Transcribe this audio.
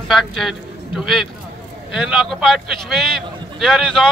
Affected to it. In occupied Kashmir, there is